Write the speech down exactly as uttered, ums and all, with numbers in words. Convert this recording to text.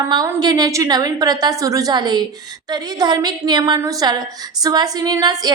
सामावून घेण्याची नवीन प्रथा सुरू झाली. तरीही धार्मिक नियमानुसार सुवासिनींनाच.